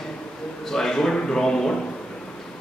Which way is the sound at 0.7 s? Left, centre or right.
Centre.